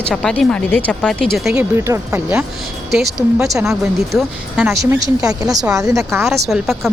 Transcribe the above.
ಚಪಾತಿ ಮಾಡಿದೆ. ಚಪಾತಿ ಜೊತೆಗೆ ಬೀಟ್ರೋಟ್ ಪಲ್ಯ. ಟೇಸ್ಟ್ ತುಂಬ ಚೆನ್ನಾಗಿ ಬಂದಿತ್ತು. ನಾನು ಹಸಿಮೆಣ್ಸಿನ್ಕಾಯಿ ಹಾಕಿಲ್ಲ, ಸೊ ಆದ್ದರಿಂದ ಖಾರ ಸ್ವಲ್ಪ ಕಮ್ಮಿ.